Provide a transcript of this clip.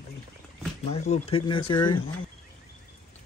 Nice little picnic area.